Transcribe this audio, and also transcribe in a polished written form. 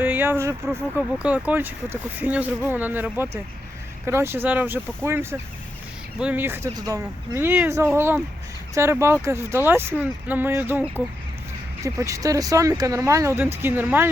Я вже профукав, бо колокольчику таку фігню зробив, вона не працює. Коротше, зараз вже пакуємося, будемо їхати додому. Мені загалом ця рибалка вдалася, на мою думку. Типу 4 соміка нормально, один такий нормальний.